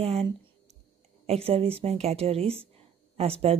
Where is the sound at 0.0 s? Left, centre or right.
Right.